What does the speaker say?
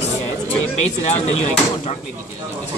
Yeah, it baits it out, and then you're like, oh, Dark made me dead.